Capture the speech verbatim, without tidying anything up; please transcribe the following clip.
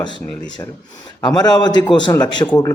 నిలదీశారు. అమరావతి కోసం లక్ష కోట్లు.